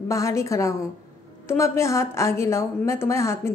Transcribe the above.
बाहर ही खड़ा हूँ। तुम अपने हाथ आगे लाओ, मैं तुम्हारे हाथ में।